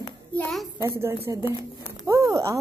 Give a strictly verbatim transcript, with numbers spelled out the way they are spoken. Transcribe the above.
Yes. Let's go inside there. Oh,